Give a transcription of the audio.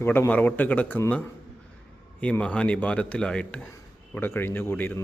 ഇവിടെ മറവിട്ട് കിടക്കുന്ന ഈ മഹാൻ ഇബാദത്തിലായിട്ട് ഇവിടെ കഴിഞ്ഞുകൂടിയിരുന്ന.